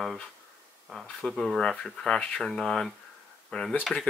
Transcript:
flip over after crash turned on, but on this particular